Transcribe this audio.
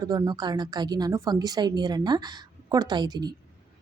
ಅನ್ನೋ ಕಾರಣಕ್ಕಾಗಿ ನಾನು ಫಂಗಿಸೈಡ್ ನೀರನ್ನು ಕೊಡ್ತಾ ಇದ್ದೀನಿ.